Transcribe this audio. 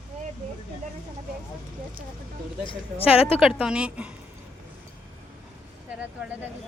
ಶರತ್ತು ಕಟ್ತವನೆ. ಶರತ್ ಒಳ್ಳೆದಾಗ್ಲಿ.